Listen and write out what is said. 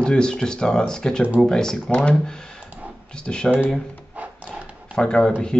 Do is just sketch a real basic line just to show you. If I go over here.